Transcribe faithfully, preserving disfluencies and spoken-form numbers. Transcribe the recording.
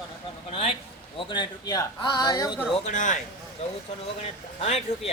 ઓગણાઠ ઓગણાઠ રૂપિયા, ચૌદ ઓગણાઠ, ચૌદસો ને ઓગણાઠ, સાઠ રૂપિયા.